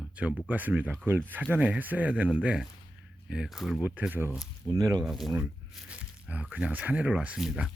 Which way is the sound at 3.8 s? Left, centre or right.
Right.